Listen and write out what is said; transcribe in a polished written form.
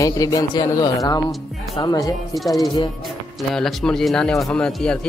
મૈત્રી બેન છે અને જો રામ સામે છે, સીતાજી છે ને લક્ષ્મણજી નાને સામે તૈયાર થઈ.